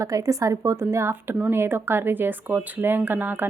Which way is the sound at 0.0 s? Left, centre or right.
Right.